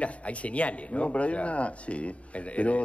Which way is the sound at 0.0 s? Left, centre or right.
Left.